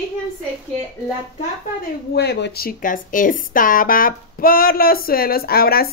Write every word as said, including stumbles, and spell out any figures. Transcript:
Fíjense que la capa de huevo, chicas, estaba por los suelos. Ahora